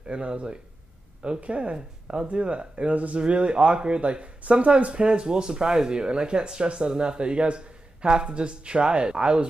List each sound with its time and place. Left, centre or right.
0.0 s speech: right
3.2 s speech: right